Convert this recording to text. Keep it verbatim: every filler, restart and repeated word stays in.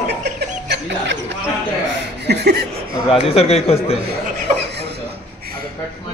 Rajiv sir को ही खोजते हैं।